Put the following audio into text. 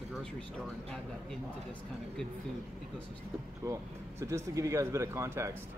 The grocery store and add that into this kind of good food ecosystem. Cool. So just to give you guys a bit of context,